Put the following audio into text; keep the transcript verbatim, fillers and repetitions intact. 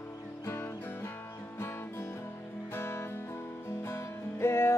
Yeah.